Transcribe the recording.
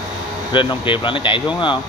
Rinh không kịp là nó chạy xuống không?